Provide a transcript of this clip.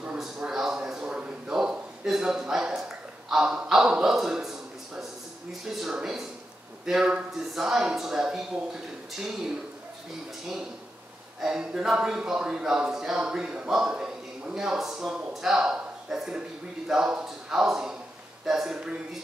Permanent supported housing that's already been built. It is nothing like that. I would love to live in some of these places. These places are amazing. They're designed so that people could continue to be retained. And they're not bringing property values down, they're bringing them up, if anything. When you have a slum hotel that's going to be redeveloped into housing, that's going to bring these